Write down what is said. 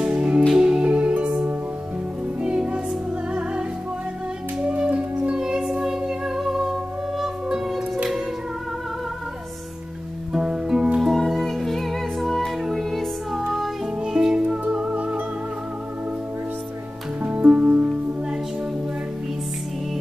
Make us glad for the days when you afflicted us, for the years when we saw evil. Verse 3. Let your work be seen.